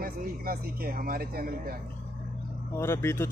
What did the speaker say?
सीखना सीखे हमारे चैनल पे आके। और अभी तो।